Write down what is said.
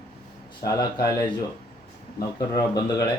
ಶಾಲಾ ಕಾಲೇಜು ನೌಕರರ ಬಂಧುಗಳೇ.